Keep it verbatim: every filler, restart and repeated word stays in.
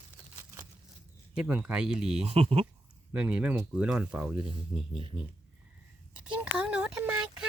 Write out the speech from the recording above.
เฮ็ดเบิ่งไข่อีหลี เรื่องนี้แม่งมงกือนอนเฝ้าอยู่นี่นี่นี่นี่ กินของหนูทำไมคะ